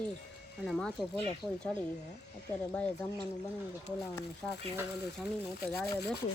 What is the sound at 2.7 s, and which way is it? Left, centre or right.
Speech, centre.